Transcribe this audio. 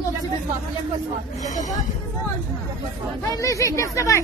Хай лежить, не вставай.